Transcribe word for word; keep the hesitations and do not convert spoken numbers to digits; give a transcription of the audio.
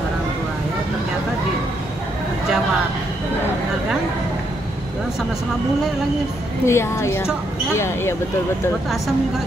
Orang tua ya, ternyata di terjamah, benar kan? Dan sama-sama bule lagi. Iya, iya. Cocok, ya. Iya, iya, betul, betul. Buat Asam juga.